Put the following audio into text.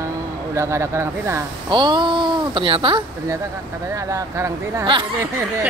Udah nggak ada karantina. Oh, ternyata? Ternyata katanya ada karantina hari ini.